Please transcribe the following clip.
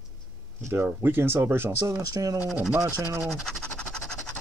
Their weekend celebration on Southern's channel, on my channel.